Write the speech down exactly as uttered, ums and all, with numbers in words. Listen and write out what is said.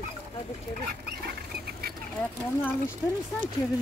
Hadi çevir. Ayaklarını alıştırırsan çevir.